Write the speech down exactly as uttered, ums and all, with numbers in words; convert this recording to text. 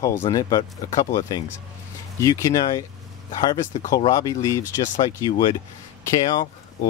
Holes in it, but a couple of things. You can uh, harvest the kohlrabi leaves just like you would kale.